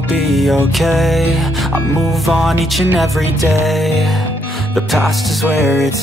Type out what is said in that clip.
Be okay. I move on each and every day. The past is where it's